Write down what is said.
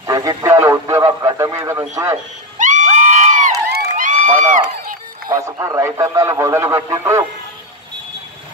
జగిత్యాల ఉద్యమ గడ్డ మీద నుంచే మన పసుపు రైతన్నలు మొదలు పెట్టిండ్రు.